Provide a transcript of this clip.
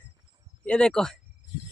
ये देखो।